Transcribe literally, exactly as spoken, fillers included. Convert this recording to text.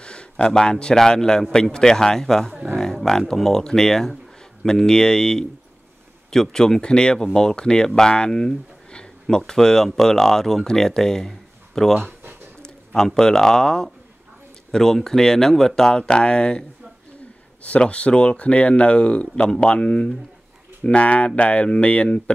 បានច្រើនឡើងពេញផ្ទះហើយបាទបានប្រមូលគ្នាមិនងាយជួបជុំគ្នាប្រមូលគ្នាបានមកធ្វើអំពើល្អរួមគ្នាទេព្រោះអំពើល្អរួមគ្នាហ្នឹងវាទាល់តែស្រុះស្រួលគ្នានៅតំបន់ណាដែលមាន។